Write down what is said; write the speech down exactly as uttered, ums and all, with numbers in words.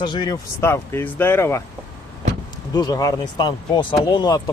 Пасажирів, вставки із дерева. Дуже гарний стан по салону.